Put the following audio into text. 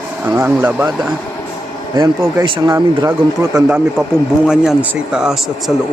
Ang labada. Ayan po guys, ang aming dragon fruit. Ang dami pa pong bunga niyan sa itaas at sa loob.